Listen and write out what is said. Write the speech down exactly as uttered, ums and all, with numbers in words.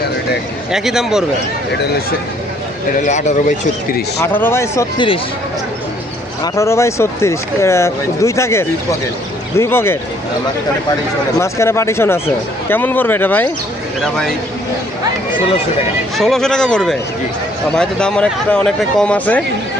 একই দাম পড়বে। এটা হলো এটা হলো আঠারো বাই ছত্রিশ। আঠারো বাই ছত্রিশ, আঠারো বাই ছত্রিশ, দুই থাকের, দুই পকেট, দুই পকেট, মাঝখানে পার্টিশন, মাঝখানে পার্টিশন আছে। কেমন পড়বে এটা ভাই? এটা ভাই ষোলোশো টাকা। ষোলোশো টাকা পড়বে। ভাই তো দাম অনেকটা অনেকটা কম আছে।